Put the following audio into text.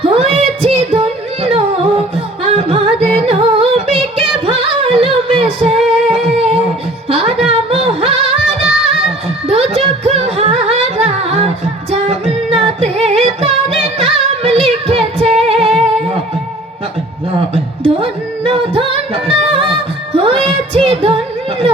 হয়েছি ধন্য আমার নবীকে ভালোবেসে। হারাম হারাম দোজখ হারাম, জান্নাতে তার নাম লিখেছে। ধন্য ধন্য হয়েছি ধন্য।